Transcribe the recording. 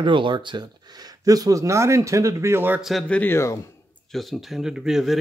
To a Lark's Head. This was not intended to be a Lark's Head video, just intended to be a video.